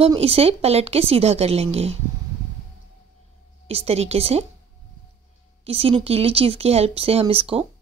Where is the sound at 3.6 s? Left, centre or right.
Right.